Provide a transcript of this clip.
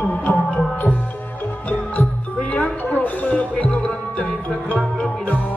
เสียงปรบมือเป็นกำลังใจสักครั้งครับพี่น้อง